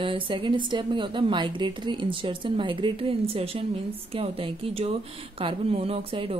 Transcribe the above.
Second step में क्या होता है, migratory insertion. Migratory insertion means क्या होता है कि जो कार्बन मोनोऑक्साइड।